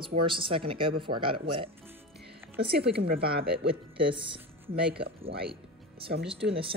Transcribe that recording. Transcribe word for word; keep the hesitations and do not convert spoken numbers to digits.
Was worse a second ago before I got it wet. Let's see if we can revive it with this makeup wipe. So I'm just doing the same.